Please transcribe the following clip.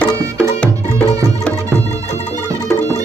(no speech)